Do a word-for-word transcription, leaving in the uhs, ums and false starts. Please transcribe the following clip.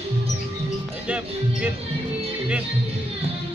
Ayo Jeb, Kin, Kin.